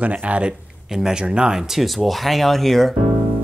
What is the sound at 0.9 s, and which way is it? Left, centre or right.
Speech, centre.